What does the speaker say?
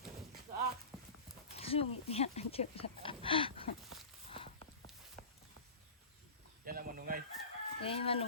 Sungit niya ang tsura. Yan ang manungay. Yan yung.